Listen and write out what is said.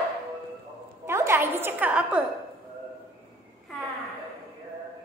Tahu tak dia cakap apa? Ha.